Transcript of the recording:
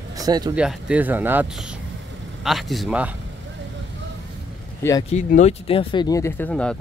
Centro de Artesanatos, Artesmar. E aqui de noite tem a feirinha de artesanato,